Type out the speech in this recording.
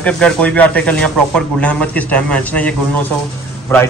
के बगैर कोई भी आर्टिकल नहीं है, प्रॉपर गुल अहमद की स्टैम्प मेंशन है। ये गुल 900 वैरायटी।